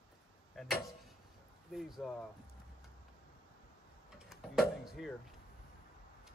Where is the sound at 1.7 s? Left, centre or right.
Centre.